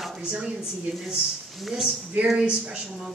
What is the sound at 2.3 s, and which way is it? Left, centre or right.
Speech, centre.